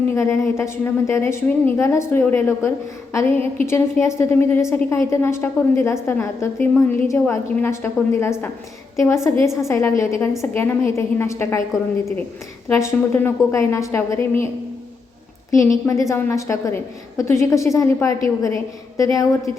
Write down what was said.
निघालेला आहे. अश्विनला म्हणते, अरे अश्विन, निघालास तू एवढ्या लवकर? अरे किचन फ्री असतं तर मी तुझ्यासाठी काहीतरी नाश्ता करून दिला असता ना. तर ती म्हणली जेव्हा की मी नाश्ता करून दिला असता, तेव्हा सगळेच हसायला लागले होते, कारण सगळ्यांना माहीत आहे ही नाश्ता काय करून देते ते. तर अश्विन बोलतो, नको काही नाश्ता वगैरे, मी क्लिनिकमध्ये जाऊन नाश्ता करेन. मग तुझी कशी झाली पार्टी वगैरे? तर यावरती.